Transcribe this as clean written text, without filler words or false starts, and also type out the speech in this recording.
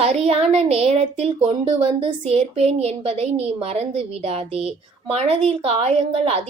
சரியான நேரத்தில் கொண்டு வந்து சேர்ப்பேன் என்பதை நீ மறந்து விடாதே. மனதில் காயங்கள்.